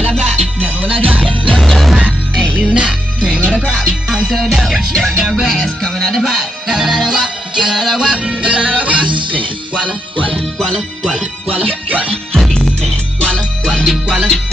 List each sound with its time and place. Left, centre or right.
0.0 s music: left
0.8 s music: right
1.6 s music: centre
2.6 s music: right
3.7 s music: centre
4.9 s music: centre
5.2 s music: centre
5.6 s speech: centre
6.7 s music: centre
8.3 s music: right
10.6 s speech: centre
11.6 s music: left
14.0 s music: right